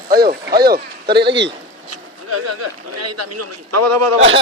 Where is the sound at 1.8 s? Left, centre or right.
Right.